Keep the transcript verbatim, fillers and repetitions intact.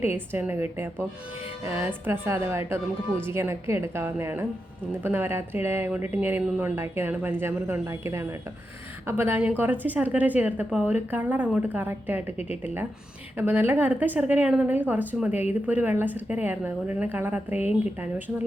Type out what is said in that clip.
Taste തന്നെ കിട്ടുക. അപ്പോൾ പ്രസാദമായിട്ടോ നമുക്ക് പൂജിക്കാനൊക്കെ എടുക്കാവുന്നതാണ്. ഇന്നിപ്പോൾ നവരാത്രിയുടെ കൊണ്ടിട്ട് ഞാൻ ഇന്നൊന്നും ഉണ്ടാക്കിയതാണ്, പഞ്ചാമൃതം ഉണ്ടാക്കിയതാണ് കേട്ടോ. അപ്പോൾ അതാ ഞാൻ കുറച്ച് ശർക്കര ചേർത്തപ്പോൾ ആ ഒരു കളർ അങ്ങോട്ട് കറക്റ്റായിട്ട് കിട്ടിയിട്ടില്ല. അപ്പോൾ നല്ല കറുത്ത ശർക്കരയാണെന്നുണ്ടെങ്കിൽ കുറച്ച് മതിയായി. ഇതിപ്പോൾ ഒരു വെള്ള ശർക്കരയായിരുന്നു, അതുകൊണ്ട് തന്നെ കളർ അത്രയും കിട്ടാൻ. പക്ഷേ നല്ല